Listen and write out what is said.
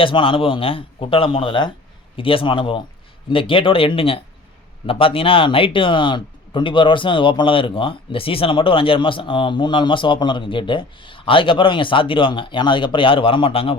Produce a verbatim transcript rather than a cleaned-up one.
வித்தியாசமான அனுபவங்க குற்றாலம் போனதில் வித்தியாசமான அனுபவம். இந்த கேட்டோட எண்டுங்க. நான் பார்த்தீங்கன்னா night twenty four ஹவர்ஸும் ஓப்பனில் தான் இருக்கும். இந்த சீசனில் மட்டும் ஒரு அஞ்சாறு மாதம், மூணு நாலு மாதம் ஓப்பனில் இருக்கும் கேட்டு. அதுக்கப்புறம் அவங்க சாத்திடுவாங்க. ஏன்னா அதுக்கப்புறம் யாரும் வரமாட்டாங்க.